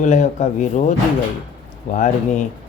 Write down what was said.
యొక్క విరోధివై వారిని.